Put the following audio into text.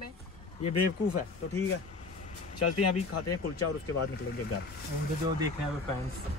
ये बेवकूफ़ है। तो ठीक है, चलते हैं अभी, खाते हैं कुलचा और उसके बाद निकलेंगे घर। उधर जो देख रहे हैं वो फैंस।